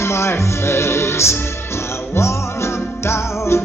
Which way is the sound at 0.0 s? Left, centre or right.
Left.